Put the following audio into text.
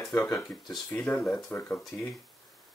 Lightworker gibt es viele, Lightworker T.